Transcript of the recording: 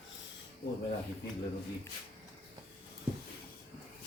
โอ้ยไม่น่ากินพริกเลยเมื่อกี้